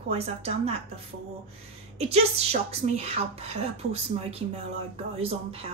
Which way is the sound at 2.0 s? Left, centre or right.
Right.